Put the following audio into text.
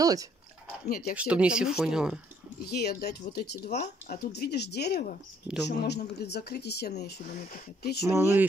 Нет, я чтобы не сифонило. Ей отдать вот эти два, а тут видишь дерево, еще можно будет закрыть и сено еще напихать. Ты еще Малыш.